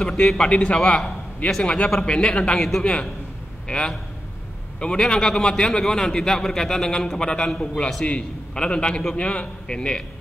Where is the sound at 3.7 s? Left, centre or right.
Centre.